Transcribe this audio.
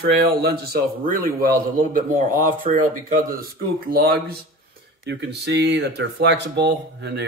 Trail lends itself really well to a little bit more off trail because of the scooped lugs. You can see that they're flexible and they